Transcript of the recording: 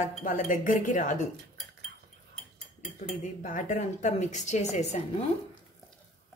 వాళ్ళ దగ్గరికి రాదు. ఇప్పుడు ఇది బ్యాటర్ అంతా మిక్స్ చేసేసాను.